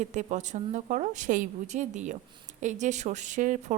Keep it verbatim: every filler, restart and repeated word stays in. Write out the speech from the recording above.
খেতে পছন্দ করো সেই বুঝে দিও। এই যে সর্ষের।